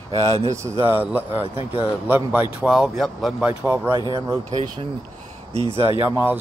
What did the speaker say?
And this is, I think, 11 by 12. Yep, 11 by 12 right-hand rotation. These Yamahas.